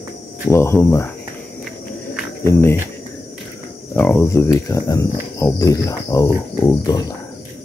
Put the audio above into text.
Allahumma inni a'udzubika an udilla aw udalla.